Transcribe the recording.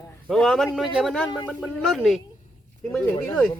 เพราะว่ามันไม่ใช่มันนั้นมันล้นนี่ ที่มันอย่างนี้เลย